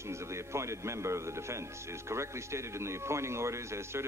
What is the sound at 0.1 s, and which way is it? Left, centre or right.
A man's voice, right.